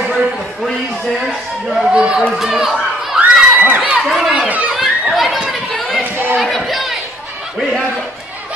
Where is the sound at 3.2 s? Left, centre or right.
Right.